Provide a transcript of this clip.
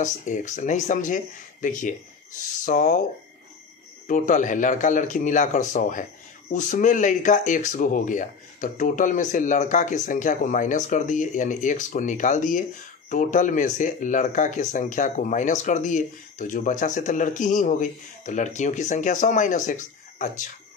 X. नहीं समझे? देखिए 100 टोटल है, लड़का लड़की मिलाकर 100 है, उसमें लड़का एक्स को हो गया तो टोटल में से लड़का की संख्या को माइनस कर दिए, यानी एक्स को निकाल दिए, टोटल में से लड़का की संख्या को माइनस कर दिए तो जो बचा से तो लड़की ही हो गई, तो लड़कियों की संख्या 100 माइनस एक्स। अच्छा।